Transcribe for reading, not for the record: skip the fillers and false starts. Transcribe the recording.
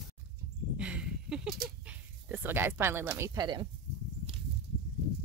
This little guy's finally let me pet him.